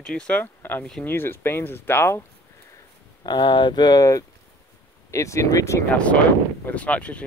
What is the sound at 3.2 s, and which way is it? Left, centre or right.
Speech, left.